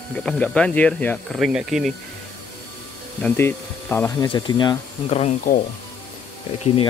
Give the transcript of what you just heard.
Pas nggak banjir ya kering kayak gini. Nanti tanahnya jadinya ngerengko kayak gini.